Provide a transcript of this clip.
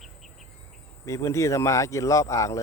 มีพื้นที่ทำมาหากินรอบอ่างเลย